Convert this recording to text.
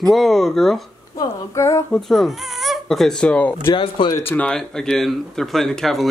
Whoa, girl. Whoa, girl. What's wrong? Okay, so Jazz play tonight. Again, they're playing the Cavaliers.